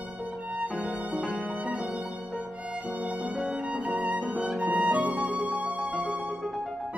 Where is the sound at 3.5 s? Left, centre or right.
Right.